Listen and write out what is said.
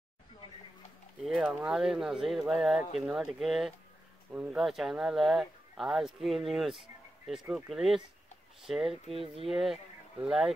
ये हमारे नज़ीर भाई है किन्नौट के, उनका चैनल है आज की न्यूज़। इसको प्लीज़ शेयर कीजिए, लाइक।